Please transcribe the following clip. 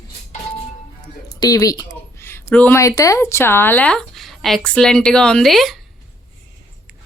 TV. Room అయితే చాలా ఎక్సలెంట్గా ఉంది.